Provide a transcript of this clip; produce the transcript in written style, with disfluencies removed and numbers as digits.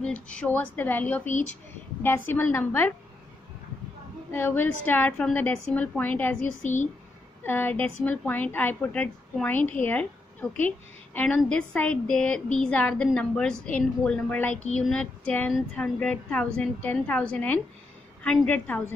Will show us the value of each decimal number. We'll start from the decimal point. As you see, decimal point, I put a point here, okay, and on this side these are the numbers in whole number, like unit, 10, 100, 1000, 10,000 and 100,000.